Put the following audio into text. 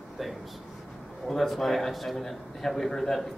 things. Well, that's why, I mean, have we heard that?